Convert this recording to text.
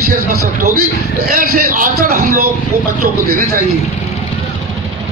में सेलेक्ट होगी। तो ऐसे आचरण हम लोग वो बच्चों को देने चाहिए।